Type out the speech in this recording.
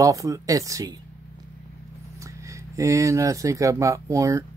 Off of Etsy. And I think I might want